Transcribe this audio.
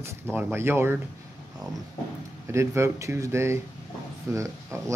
Not in my yard. I did vote Tuesday for the